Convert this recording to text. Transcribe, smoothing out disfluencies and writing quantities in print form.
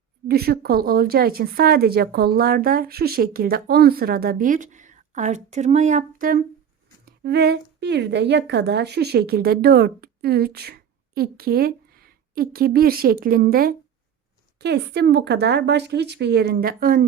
Düşük kol olacağı için sadece kollarda şu şekilde 10 sırada bir arttırma yaptım. Ve bir de yakada şu şekilde 4, 3, 2, 2, 1 şeklinde kestim. Bu kadar. Başka hiçbir yerinde ön.